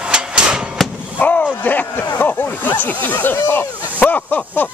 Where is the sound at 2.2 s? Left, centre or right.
Left.